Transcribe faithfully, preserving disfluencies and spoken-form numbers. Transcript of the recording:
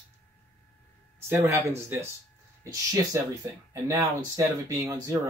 Instead, what happens is this. It shifts everything. And now, instead of it being on zero,